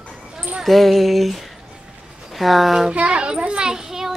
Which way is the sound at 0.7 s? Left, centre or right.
Centre.